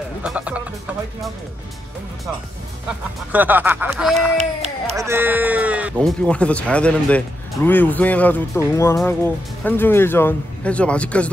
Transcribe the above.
우리 한국 사람들 다 화이팅하고 너무 좋다. 화이팅! 너무 피곤해서 자야 되는데 루이 우승해가지고 또 응원하고 한중일전 해줘. 아직까지도.